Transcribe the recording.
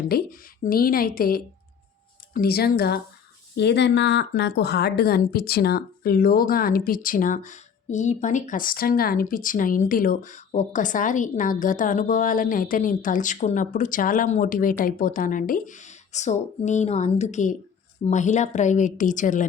నేనైతే నిజంగా ఏదైనా నాకు హార్డ్గా అనిపించిన, లోగా అనిపించిన, ఈ పని కష్టంగా అనిపించిన ఇంటిలో ఒక్కసారి నా గత అనుభవాలని అయితే నేను తలుచుకున్నప్పుడు చాలా మోటివేట్ అయిపోతానండి. సో నేను అందుకే మహిళా ప్రైవేట్ టీచర్లని.